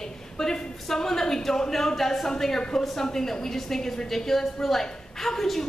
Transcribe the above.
But if someone that we don't know does something or posts something that we just think is ridiculous, we're like, how could you